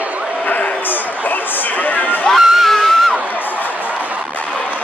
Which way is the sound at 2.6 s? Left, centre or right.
Centre.